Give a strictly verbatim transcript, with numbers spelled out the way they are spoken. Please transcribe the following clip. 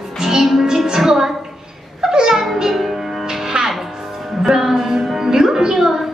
Tend to talk of London, Paris, Rome, New York.